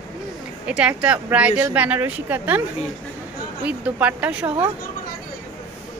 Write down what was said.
এটা একটা ব্রাইডাল বেনারসি কাতান উইথ দোপাট্টা সহ।